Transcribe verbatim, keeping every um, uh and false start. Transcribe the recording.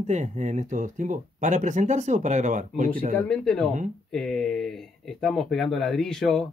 En estos tiempos? ¿Para presentarse o para grabar? Musicalmente no. Uh-huh. Eh, estamos pegando ladrillo.